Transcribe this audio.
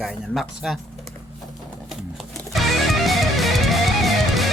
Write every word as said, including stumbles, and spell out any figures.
Kain yan. Max, ha? Hmm.